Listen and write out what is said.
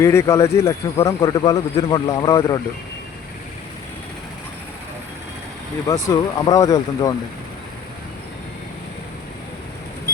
BD college, Lakshmipuram, Koritipalem, Gujjinaguntla, Amaravati road. ఈ bus Amaravati వెళ్తుంది చూడండి.